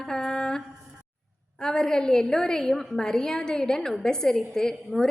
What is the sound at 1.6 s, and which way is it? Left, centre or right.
Music, centre.